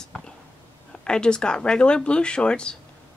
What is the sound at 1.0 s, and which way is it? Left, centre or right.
Speech, centre.